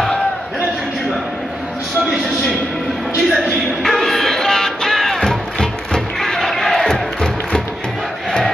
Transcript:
79番、福島県出身、木崎。